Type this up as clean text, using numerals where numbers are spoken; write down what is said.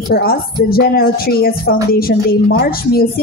For us, the General Trias Foundation Day March Music.